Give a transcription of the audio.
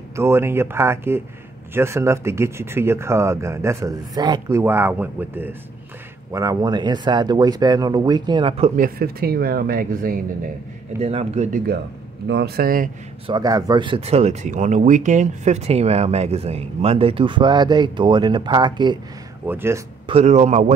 Throw it in your pocket, just enough to get you to your car gun. That's exactly why I went with this. When I want to inside the waistband on the weekend, I put me a 15-round magazine in there, and then I'm good to go. You know what I'm saying? So I got versatility. On the weekend, 15-round magazine. Monday through Friday, throw it in the pocket, or just put it on my